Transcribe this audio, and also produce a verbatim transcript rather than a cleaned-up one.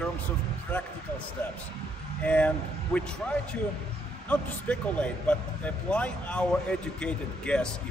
Terms of practical steps. And we try to, not to speculate, but apply our educated guess.